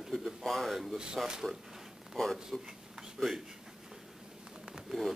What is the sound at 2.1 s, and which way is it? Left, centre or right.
Speech, centre.